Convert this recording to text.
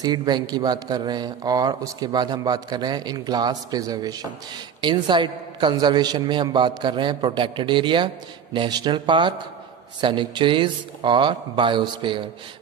Seed bank की बात कर रहे हैं और उसके बाद हम बात कर रहे हैं in glass preservation. In situ conservation में हम बात कर रहे हैं protected area, national park, sanctuaries और बायोस्फीयर।